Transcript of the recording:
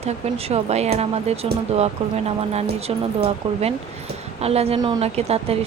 থাকবেন সবাই, আর আমাদের জন্য দোয়া করবেন, আমার নানির জন্য দোয়া করবেন, আল্লাহ যেন ওনাকে তাড়াতাড়ি।